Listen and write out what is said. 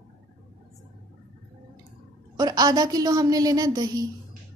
और आधा किलो हमने लेना है दही।